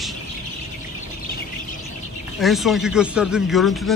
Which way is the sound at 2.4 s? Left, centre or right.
Centre.